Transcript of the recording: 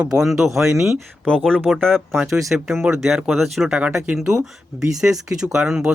বন্ধ হয়নি। প্রকল্পটা 5ই সেপ্টেম্বর দেওয়ার কথা ছিল টাকাটা, কিন্তু বিশেষ কিছু কারণবশত।